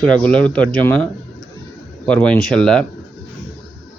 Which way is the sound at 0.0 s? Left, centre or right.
Centre.